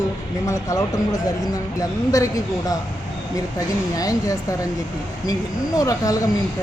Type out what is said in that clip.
మిమ్మల్ని కలవటం కూడా జరిగిందని, వీళ్ళందరికీ కూడా మీరు తగిన న్యాయం చేస్తారని చెప్పి మేము ఎన్నో రకాలుగా మేము.